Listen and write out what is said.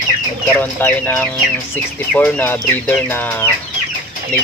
Nagkaroon tayo ng 64 na breeder na.